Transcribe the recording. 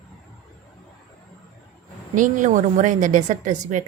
நீங்களும் ஒரு முறை இந்த டெசர்ட் ரெசிபியை